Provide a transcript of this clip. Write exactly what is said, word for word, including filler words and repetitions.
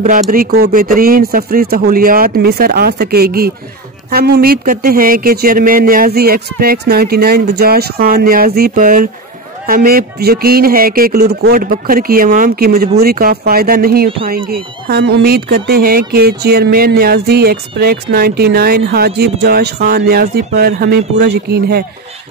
बरादरी को बेहतरीन सफरी सहूलियात मयस्सर आ सकेगी। हम उम्मीद करते हैं कि चेयरमैन नियाज़ी एक्सप्रेस निन्यानवे बुजाश खान नियाज़ी पर हमें यकीन है कि कलूरकोट भक्कर की आवाम की मजबूरी का फ़ायदा नहीं उठाएंगे। हम उम्मीद करते हैं कि चेयरमैन नियाज़ी एक्सप्रेस निन्यानवे हाजी बुजाश खान नियाज़ी पर हमें पूरा यकीन है।